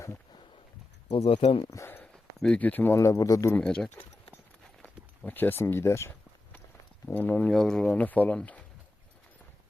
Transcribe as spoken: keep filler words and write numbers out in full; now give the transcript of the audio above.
O zaten büyük ihtimalle burada durmayacak. O kesin gider. Onun yavrularını falan.